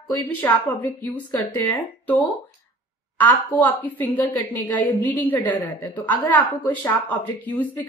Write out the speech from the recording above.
कोई भी sharp object use करते हैं तो आपको आपकी फिंगर कटने का या ब्लीडिंग का डर रहता है। तो अगर आपको कोई sharp object use भी